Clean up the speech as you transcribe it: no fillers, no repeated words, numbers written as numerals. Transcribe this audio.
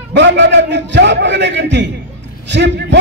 Ba lada ngi jop ha kane ka kynti, shibun.